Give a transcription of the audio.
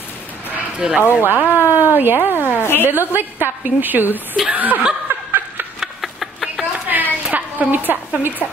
Do you like them? Wow, yeah. Hey. They look like tapping shoes. Hey, girlfriend. Tap for me, tap for me, tap.